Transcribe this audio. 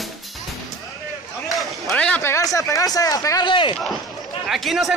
Órale, a pegarse, a pegarse, a pegarle. Aquí no se